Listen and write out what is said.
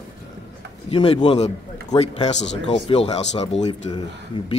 You made one of the great passes in Cole Fieldhouse, I believe, to beat